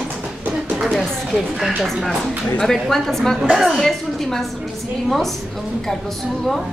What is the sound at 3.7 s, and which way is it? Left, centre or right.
A woman's voice, centre.